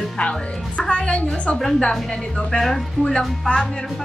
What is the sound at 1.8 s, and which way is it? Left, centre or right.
Speech, left.